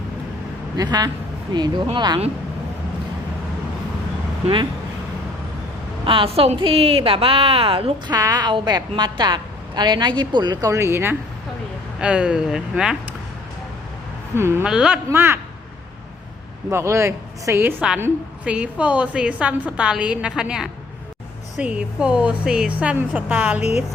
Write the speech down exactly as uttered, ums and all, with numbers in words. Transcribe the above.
นะคะ นี่ดูข้างหลัง นะ อ่าทรงที่แบบว่าลูกค้าเอาแบบมาจากอะไรนะญี่ปุ่นหรือเกาหลีนะ เกาหลีค่ะ เออเห็นไหม หืมมันเลิศมาก บอกเลย สีสัน สี Four Season Stylist นะคะเนี่ย สี Four Season Stylist.